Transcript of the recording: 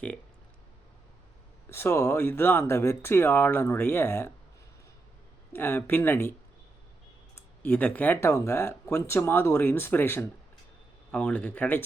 Okay, so இதுதான் அந்த வெற்றியாளனுடைய பின்னணி. இதை கேட்டவங்க கொஞ்சமாவது ஒரு இன்ஸ்பிரேஷன் அவங்களுக்கு.